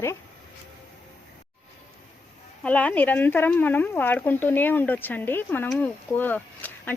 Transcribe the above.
అలా నిరంతరం మనం వాడుకుంటూనే ఉండొచ్చండి. మనము.